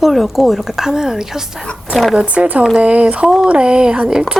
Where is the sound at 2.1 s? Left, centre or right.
Right.